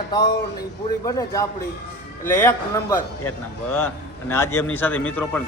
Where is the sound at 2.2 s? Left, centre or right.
Centre.